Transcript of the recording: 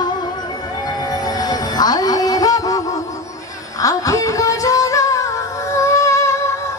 ଆରେ ବାବୁ, ଆଖିର କଜଳ।